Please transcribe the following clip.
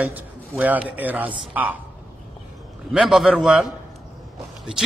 Where the errors are. Remember very well, the